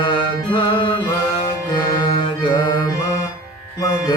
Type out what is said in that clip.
ധ മ ഗ ഗ മ മ ഗ.